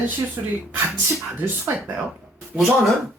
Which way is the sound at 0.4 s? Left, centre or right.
Right.